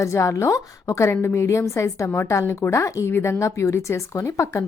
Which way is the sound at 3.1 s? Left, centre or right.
Left.